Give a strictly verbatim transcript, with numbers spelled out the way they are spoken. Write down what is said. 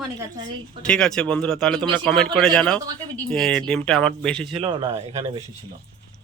ঠিক আছে বন্ধুরা, তাহলে তোমরা কমেন্ট করে জানাও যে ডিমটা আমার বেশি ছিল না এখানে বেশি ছিল।